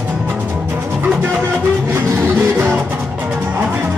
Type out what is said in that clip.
Fúnkẹ́ bẹ́bí. Ibi gíga. Àfi.